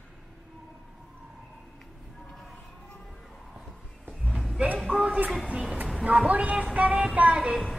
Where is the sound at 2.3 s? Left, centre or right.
Centre.